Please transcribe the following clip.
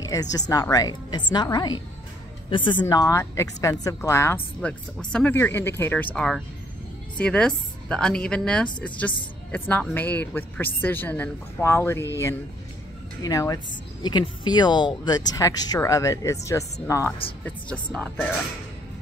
Is just not right. It's not right. This is not expensive glass. Look, some of your indicators are, see this? The unevenness, it's not made with precision and quality, and you know, you can feel the texture of it. It's just not there.